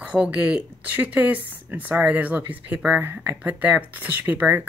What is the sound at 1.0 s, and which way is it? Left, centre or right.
Speech, right.